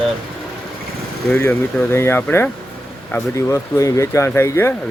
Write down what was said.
જોઈ લો મિત્રો, તો અહીંયા આપણે આ બધી વસ્તુ અહીં વેચાણ થાય છે.